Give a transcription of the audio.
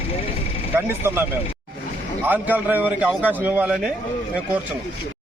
ఖండిస్తున్నాం. మేము ఆన్కాల్ డ్రైవర్కి అవకాశం ఇవ్వాలని మేము కోరుతున్నాం.